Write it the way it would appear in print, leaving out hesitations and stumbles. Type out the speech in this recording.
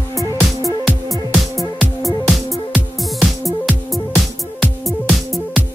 (no speech)